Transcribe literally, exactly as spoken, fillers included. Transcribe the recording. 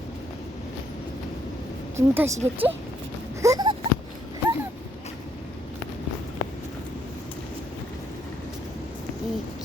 기분 탓이겠지? 이.